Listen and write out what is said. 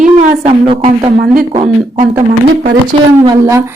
ఈ మాసంలో కొంతమంది పరిచయం వల్ల.